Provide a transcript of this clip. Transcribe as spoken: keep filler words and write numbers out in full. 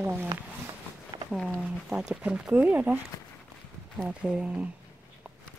Là à, ta chụp hình cưới rồi đó. À, thường.